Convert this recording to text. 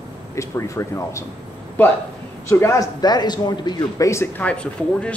It's pretty freaking awesome. But, so guys, that is going to be your basic types of forges.